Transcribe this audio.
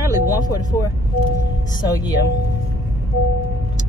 Currently 1:44. So yeah.